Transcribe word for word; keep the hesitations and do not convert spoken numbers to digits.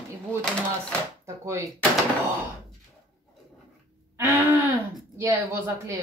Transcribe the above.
И будет у нас такой... Я его заклею.